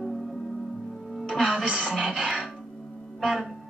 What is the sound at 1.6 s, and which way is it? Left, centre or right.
A woman's voice, centre.